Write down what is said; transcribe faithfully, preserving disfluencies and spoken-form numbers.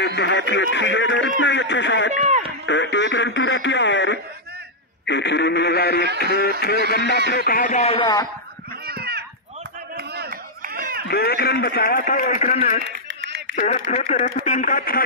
बहुत ही अच्छी गेंद और इतना ही अच्छा शॉट, तो एक रन पूरा किया और एक ही रन मिलेगा और एक थ्रो थ्रो गंदा थ्रो कहा जाएगा। जो एक रन बचाया था वो एक run over throw के रूप टीम का अच्छा।